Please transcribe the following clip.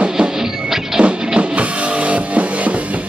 (no speech)